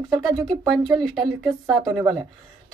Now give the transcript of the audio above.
का, जो कि punch hole stylish के साथ होने वाला है।